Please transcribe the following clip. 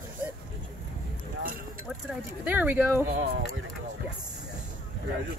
What did I do? There we go. Oh, way to go. Yes.